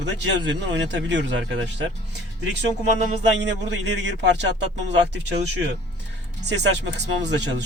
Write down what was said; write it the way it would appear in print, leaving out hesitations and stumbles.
Da cihaz üzerinden oynatabiliyoruz arkadaşlar. Direksiyon kumandamızdan yine burada ileri geri parça atlatmamız aktif çalışıyor. Ses açma kısmımız da çalışıyor.